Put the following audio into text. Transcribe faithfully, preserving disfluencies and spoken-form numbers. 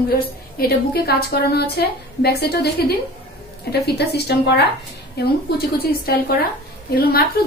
এটা বুকে কাজ করানো আছে, ব্যাক সাইডটাও দেখে দিন, এটা ফিতা সিস্টেম করা এবং কুচি কুচি স্টাইল করা। এগুলো মাত্র।